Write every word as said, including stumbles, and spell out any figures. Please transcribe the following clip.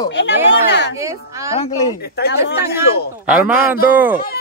Es la mona. Es Franklin. Está indefinido. Armando.